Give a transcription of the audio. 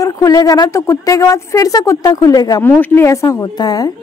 अगर खुलेगा ना तो कुत्ते के बाद फिर से कुत्ता खुलेगा, मोस्टली ऐसा होता है।